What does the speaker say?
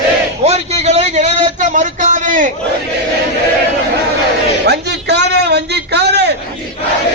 கோரிக்கைகளை நிறைவேற்ற மறுக்காதே. வஞ்சிக்காதே, வஞ்சிக்காதே.